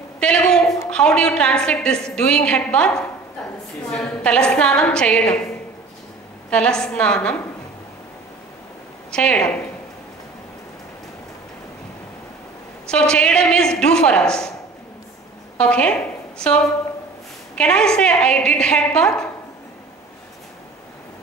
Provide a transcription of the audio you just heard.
Telugu, how do you translate this doing head bath? తలస్నానం చేయడం. తలస్నానం చేయడం. So చేయడం is do for us. Okay. So can I say I did head bath?